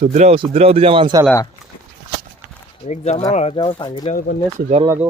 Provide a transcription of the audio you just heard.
सुधरव सुधरव तुझ्या माणसाला. एक जमा त्यावर सांगितलं पण नाही सुधारला तो.